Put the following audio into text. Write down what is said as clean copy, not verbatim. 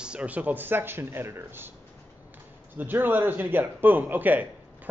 or so-called section editors. So the journal editor is going to get it. Boom, okay.